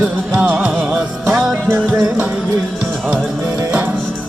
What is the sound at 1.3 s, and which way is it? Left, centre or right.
Music, centre.